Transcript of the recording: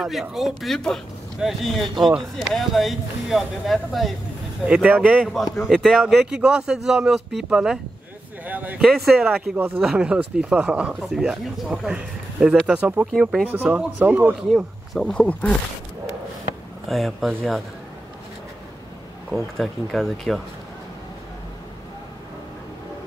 Picou o pipa. Serginho, edita esse relo aí, que, ó, deleta daí, filho. E tem alguém que gosta de zoar meus pipa, né? Quem será que gosta de zoar meus pipa? Esse viado. Eles devem estar só um pouquinho, penso só. Só um pouquinho. Só um pouquinho. Aí, rapaziada. Como que tá aqui em casa aqui, ó.